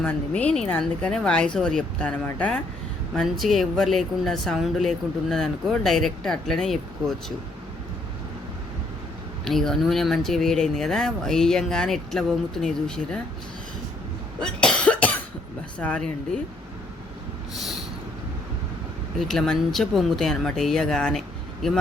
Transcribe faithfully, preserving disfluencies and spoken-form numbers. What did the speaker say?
మంది నేను అందుకనే వాయిస్ ఓవర్ చెప్తాను అనమాట. మంచిగా ఎవ్వరు లేకుండా సౌండ్ లేకుండా ఉన్నదనుకో డైరెక్ట్ అట్లనే చెప్పుకోవచ్చు. ఇగో నూనె మంచిగా వేడైంది కదా, వేయంగానే ఎట్లా పొంగుతున్నాయి చూసిరా. సారీ అండి, ఇట్లా మంచిగా పొంగుతాయి అనమాట వేయగానే. ఇక.